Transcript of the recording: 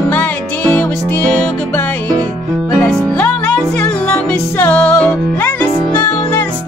My dear, we're still goodbye. But as long as you love me so, let us know, let us.